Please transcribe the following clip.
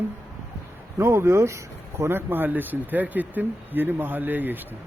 Ne oluyor? Konak Mahallesi'ni terk ettim, yeni mahalleye geçtim.